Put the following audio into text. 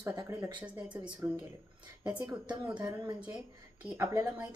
स्वतःकडे लक्षच द्यायचं विसरून गेलो. याचं एक उत्तम उदाहरण म्हणजे की आपल्याला माहीत.